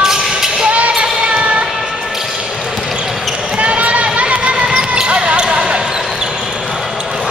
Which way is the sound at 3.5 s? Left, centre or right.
Right.